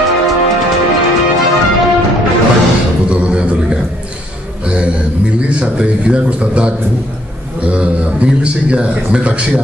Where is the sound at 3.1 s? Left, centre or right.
Right.